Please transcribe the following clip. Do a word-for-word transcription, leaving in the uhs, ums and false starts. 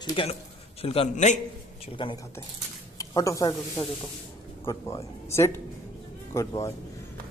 छिलका छिलका नहीं, छिलका नहीं खाते। हटो साइड हटो, साइड हटो। Good boy, sit, good boy.